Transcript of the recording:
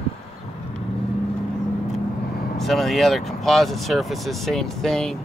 Some of the other composite surfaces, same thing.